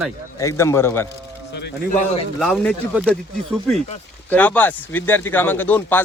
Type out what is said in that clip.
नाही. एकदम बरोबर. आणि लावण्याची पद्धत इतकी सोपी. शाबास. विद्यार्थी क्रमांक 2 5.